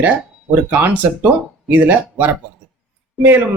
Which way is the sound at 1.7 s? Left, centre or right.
Right.